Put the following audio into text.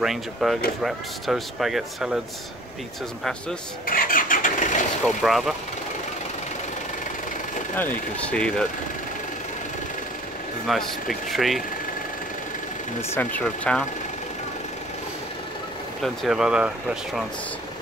Range of burgers, wraps, toast, baguettes, salads, pizzas and pastas. It's called Brava. And you can see that there's a nice big tree in the center of town. Plenty of other restaurants.